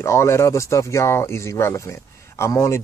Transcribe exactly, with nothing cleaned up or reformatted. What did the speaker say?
All that other stuff, y'all, is irrelevant. I'm only